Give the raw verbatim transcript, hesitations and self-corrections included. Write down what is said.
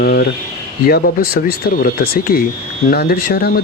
याबाबत सविस्तर वृत्त असे की नांदेड शहरामध्ये.